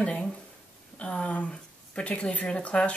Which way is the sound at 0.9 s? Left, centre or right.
Left.